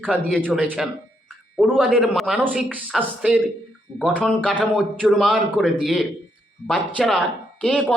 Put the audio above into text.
দিয়ে চলেছেন। পড়ুয়াদের মানসিক স্বাস্থ্যের গঠন কাঠামো চুরমার করে দিয়ে বাচ্চারা কে।